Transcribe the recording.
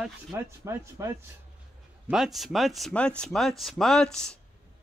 Mac, mac, mac, mac. Mac, mac, mac, mac, mac.